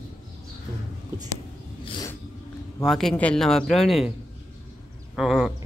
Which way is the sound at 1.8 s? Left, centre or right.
Centre.